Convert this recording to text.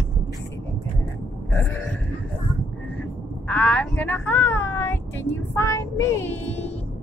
He's sitting there. I'm gonna hide. Can you find me?